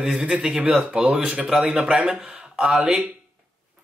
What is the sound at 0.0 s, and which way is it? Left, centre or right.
Speech, right.